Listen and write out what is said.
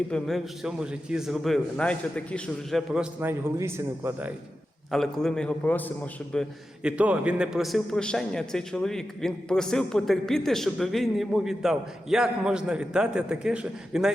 Би ми в цьому житті зробили. Навіть отакі, що вже просто навіть в голові сі не вкладають. Але коли ми його просимо, щоб. І то він не просив прощення, цей чоловік. Він просив потерпіти, щоб він йому віддав. Як можна віддати таке, що він навіть